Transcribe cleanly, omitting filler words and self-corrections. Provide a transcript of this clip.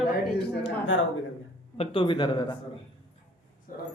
जरा उभी कर. फक्त उभी धरा जरा.